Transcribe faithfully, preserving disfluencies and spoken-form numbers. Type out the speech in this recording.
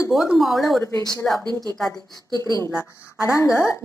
கோதுமை மாவுல ஒரு ஃபேஷியல் அப்படின்னு கேட்காது கேக்குறீங்களா? அதாங்க.